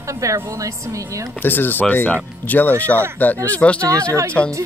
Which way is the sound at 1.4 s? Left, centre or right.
Left.